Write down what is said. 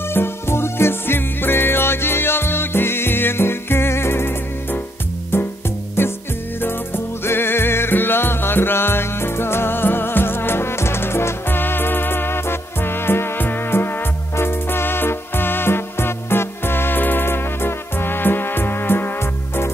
Porque siempre hay alguien que espera poderla arrancar.